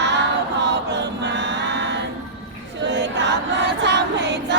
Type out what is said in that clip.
วพอประมาณ ช่วยกลับมาทำให้ใจ